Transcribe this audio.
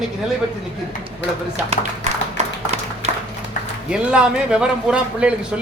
இன்னைக்கு நிலை பெற்று நிற்கிது. இவ்வளவு பெருசா எல்லாமே விவரம் பூரா பிள்ளைகளுக்கு சொல்லி.